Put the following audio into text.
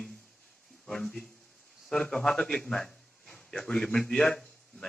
20। Sir कहाँ तक लिखना है, क्या कोई लिमिट दिया है? नहीं।